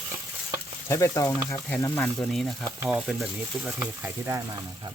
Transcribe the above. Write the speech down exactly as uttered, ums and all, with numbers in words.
ใช้ใบตองนะครับ แทนน้ำมันตัวนี้นะครับ พอเป็นแบบนี้ปุ๊บเราเทไข่ที่ได้มานะครับ